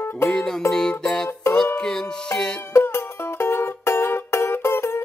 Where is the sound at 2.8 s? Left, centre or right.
Left.